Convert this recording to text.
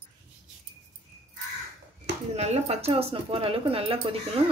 இது நல்லா பச்சை வாசனை போகிற அளவுக்கு நல்லா கொதிக்கணும்.